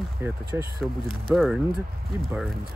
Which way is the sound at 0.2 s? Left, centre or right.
Centre.